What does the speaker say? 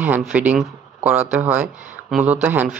Hand feeding করাতে হয়। মূলত হ্যান্ড।